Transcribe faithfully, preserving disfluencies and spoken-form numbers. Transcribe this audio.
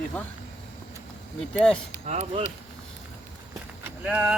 મિતેશ. હા, બોલ. એટલે.